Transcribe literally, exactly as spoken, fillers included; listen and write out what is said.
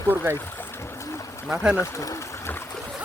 Guys, মাথায় নষ্ট।